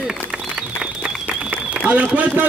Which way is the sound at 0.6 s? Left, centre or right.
Centre.